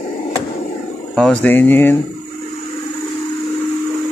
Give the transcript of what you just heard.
How's the engine?